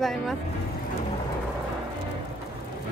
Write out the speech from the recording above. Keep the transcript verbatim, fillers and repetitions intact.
ざいます。